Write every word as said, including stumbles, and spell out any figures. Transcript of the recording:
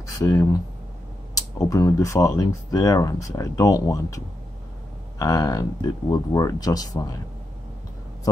Same open with default links there and say I don't want to, and it would work just fine.